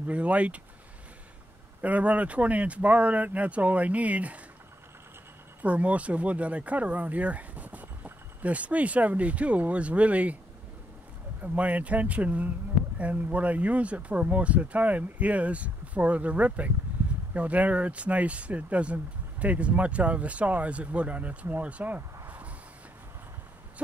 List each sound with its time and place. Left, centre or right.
0.1 s speech: right
1.8 s speech: right
5.6 s speech: right
11.4 s speech: right